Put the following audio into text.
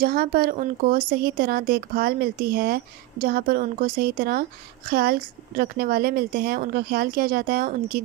जहाँ पर उनको सही तरह देखभाल मिलती है, जहाँ पर उनको सही तरह ख़याल रखने वाले मिलते हैं, उनका ख़याल किया जाता है, उनकी।